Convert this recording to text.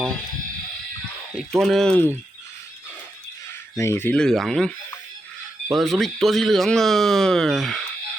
อีกตัวหนึ่ง นี่สีเหลือง เปิดสวิตช์ตัวสีเหลืองเลย